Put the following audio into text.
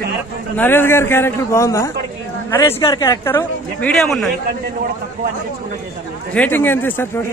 నరేష్ గారి క్యారెక్టర్ బాగుందా? నరేష్ గారి క్యారెక్టర్ మీడియం ఉన్నది. రేటింగ్ ఎంత ఇస్తారు?